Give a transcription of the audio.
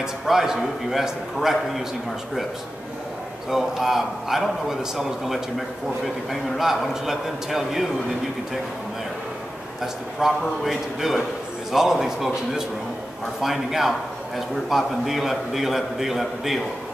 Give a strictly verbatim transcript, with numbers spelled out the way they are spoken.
Surprise you if you ask them correctly using our scripts. So um, I don't know whether the seller's gonna let you make a four fifty payment or not. Why don't you let them tell you, and then you can take it from there. That's the proper way to do it, as all of these folks in this room are finding out as we're popping deal after deal after deal after deal.